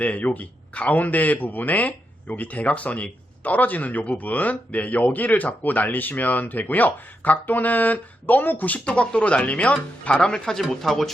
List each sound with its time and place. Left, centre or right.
0.0 s a man's voice: centre